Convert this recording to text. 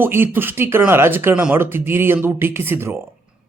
ಈ ತುಷ್ಟೀಕರಣ ರಾಜಕಾರಣ ಮಾಡುತ್ತಿದ್ದೀರಿ ಎಂದು ಟೀಕಿಸಿದರು.